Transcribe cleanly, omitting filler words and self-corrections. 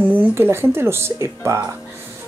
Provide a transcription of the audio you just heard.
Que la gente lo sepa.